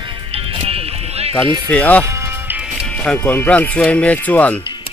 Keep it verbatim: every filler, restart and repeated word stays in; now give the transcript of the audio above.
Kan fe a Khankawn branch chuai me chuan.